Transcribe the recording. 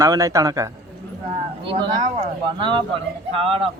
બનાવે નહીં તાણકા. બનાવવા પડે, ખાવાના.